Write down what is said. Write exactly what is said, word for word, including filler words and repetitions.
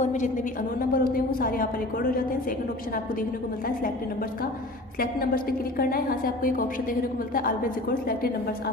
में जितने भी अननोन नंबर होते हैं वो सारे यहाँ पर रिकॉर्ड हो जाते हैं। सेकंड ऑप्शन आपको देखने को मिलता है सिलेक्टेड नंबर्स का। सिलेक्टेड नंबर्स पे क्लिक करना है। यहाँ से आपको एक ऑप्शन देखने को मिलता है always record selected numbers.